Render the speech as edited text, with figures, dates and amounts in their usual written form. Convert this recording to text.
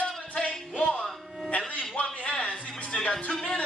Never take one and leave one behind. See, we still got 2 minutes.